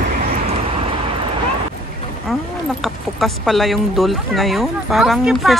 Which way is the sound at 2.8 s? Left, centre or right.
Centre.